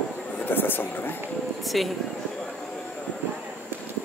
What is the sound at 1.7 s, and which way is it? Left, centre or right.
Speech, centre.